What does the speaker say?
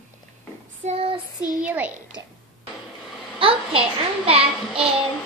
So see you later. Okay, I'm back and